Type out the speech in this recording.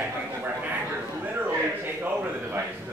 Where hackers literally take over the device.